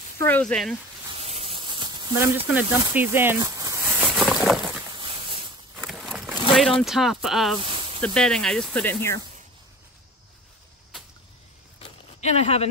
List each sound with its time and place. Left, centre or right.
0.2 s speech: centre
1.1 s snake: right; by 4.8 s centre
4.9 s a sound: right
5.8 s a sound: centre
6.8 s speech: centre
7.5 s snake: right
8.0 s speech: centre
12.2 s speech: left